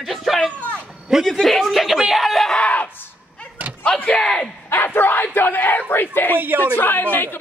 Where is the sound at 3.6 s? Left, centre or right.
Right.